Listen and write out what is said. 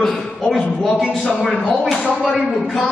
Was always walking somewhere, and always somebody would come.